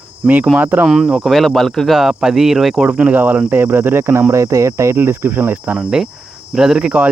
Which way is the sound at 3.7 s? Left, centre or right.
Right.